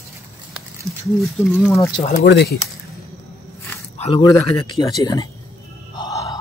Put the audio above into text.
কিছু তো নেই মনে হচ্ছে, ভালো করে দেখি, ভালো করে দেখা যাক কি আছে এখানে।